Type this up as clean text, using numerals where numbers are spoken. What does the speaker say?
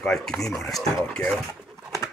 Kaikki, millainen tämä oikein on.